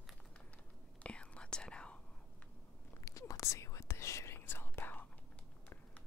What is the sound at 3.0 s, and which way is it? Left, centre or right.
Whispering, left.